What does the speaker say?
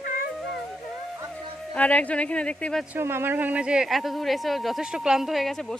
আর একজন এখানে দেখতেই পাচ্ছ মামার ভাগনা যে এত দূর এসে যথেষ্ট ক্লান্ত হয়ে গেছে, বসে।